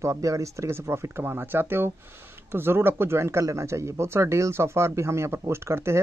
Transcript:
तो आप भी अगर इस तरीके से प्रॉफिट कमाना चाहते हो तो ज़रूर आपको ज्वाइन कर लेना चाहिए। बहुत सारा डील्स ऑफर भी हम यहाँ पर पोस्ट करते हैं।